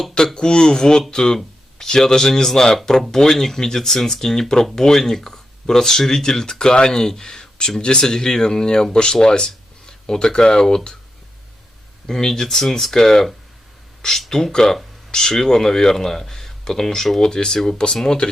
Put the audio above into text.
Вот такую вот, я даже не знаю, пробойник медицинский, не пробойник, расширитель тканей. В общем, 10 гривен мне обошлась вот такая вот медицинская штука, шила, наверное. Потому что вот, если вы посмотрите,